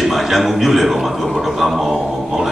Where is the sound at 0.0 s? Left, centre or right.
Centre.